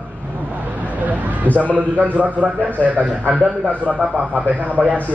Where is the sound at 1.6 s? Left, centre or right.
Right.